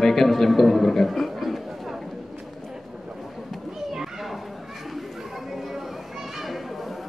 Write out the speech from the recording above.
Sampaikan. Wassalamualaikum warahmatullahi wabarakatuh.